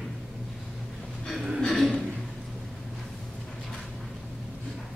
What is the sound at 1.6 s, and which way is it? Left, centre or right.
Speech, centre.